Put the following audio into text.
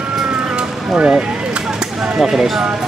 Alright, enough of this.